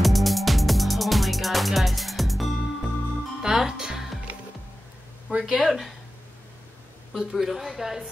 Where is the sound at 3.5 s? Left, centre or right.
Centre.